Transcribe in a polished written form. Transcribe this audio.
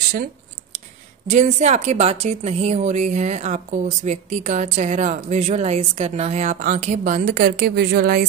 जिनसे आपकी बातचीत नहीं हो रही है, आपको उस व्यक्ति का चेहरा विजुअलाइज करना है। आप आंखें बंद करके विजुअलाइज।